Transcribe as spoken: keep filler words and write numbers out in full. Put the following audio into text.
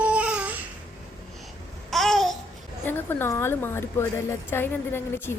ഞങ്ങൾക്ക് നാല് മാറിപ്പോയതല്ല, അച്ചായനെന്തിനാ അങ്ങനെ ചിരി?